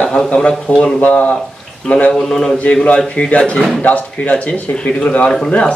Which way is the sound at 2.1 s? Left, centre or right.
Centre.